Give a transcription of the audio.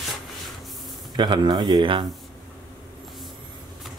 Cái hình nó gì ha?